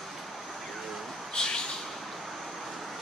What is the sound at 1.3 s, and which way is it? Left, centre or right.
Bird, centre.